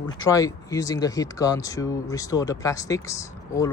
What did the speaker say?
We'll try using the heat gun to restore the plastics all.